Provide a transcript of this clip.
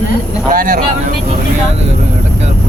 ഗവൺമെന്റിന്റെ.